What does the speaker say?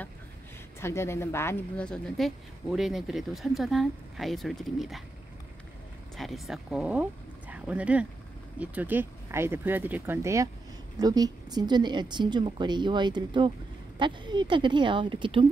작년에는 많이 무너졌는데 올해는 그래도 선전한 바이솔들입니다. 잘했었고, 자, 오늘은 이쪽에 아이들 보여드릴 건데요. 루비 진주 목걸이 이 아이들도 따글따글해요. 이렇게.